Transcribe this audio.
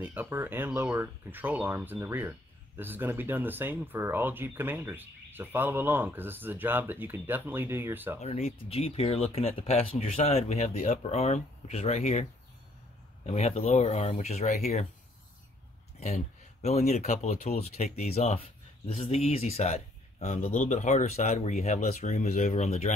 The upper and lower control arms in the rear. This is going to be done the same for all Jeep Commanders. So follow along, because this is a job that you can definitely do yourself. Underneath the Jeep here, looking at the passenger side, we have the upper arm, which is right here, and we have the lower arm, which is right here. And we only need a couple of tools to take these off. This is the easy side. The little bit harder side where you have less room is over on the driver's.